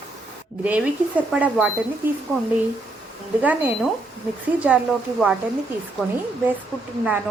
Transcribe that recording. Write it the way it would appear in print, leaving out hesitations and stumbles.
గ్రేవీకి సరిపడా వాటర్ని తీసుకోండి. ముందుగా నేను మిక్సీ జార్లోకి వాటర్ని తీసుకొని వేసుకుంటున్నాను.